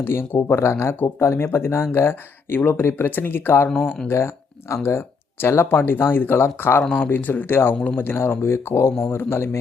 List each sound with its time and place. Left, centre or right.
0.0 s speech: left
4.7 s speech: left